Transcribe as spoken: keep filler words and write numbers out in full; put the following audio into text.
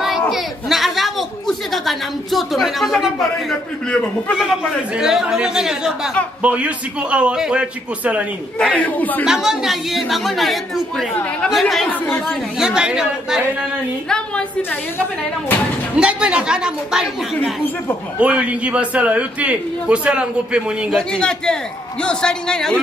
Na aza mokuse kaka na nzoto, me na molimo. Bon, yo siko awa oyaki kosala nini? Bango na ye, bango na ye couple, ye baye na mwasi na ye, baye na mobali. Na nani? Na mwasi na ye, nga mpe na ye na mobali. Ngai mpe nazala na mobali na ngai. Oyo olingi basala yo te, kosala yango mpe moninga te. Moninga te, yo osali ngai na.